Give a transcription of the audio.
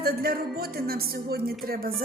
Для роботи нам сьогодні треба.